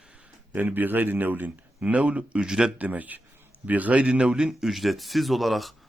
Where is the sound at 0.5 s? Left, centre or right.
Right.